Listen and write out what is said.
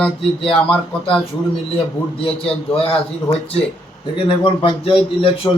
যে আমার কথা সুর মিলিয়ে ভোট দিয়েছেন, জয় হাসিল হচ্ছে। দেখেন, এখন পঞ্চায়েত ইলেকশন।